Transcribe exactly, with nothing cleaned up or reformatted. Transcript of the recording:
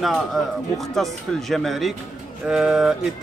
مختص في الجمارك.